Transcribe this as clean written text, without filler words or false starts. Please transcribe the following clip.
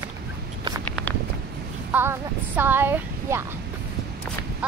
So yeah.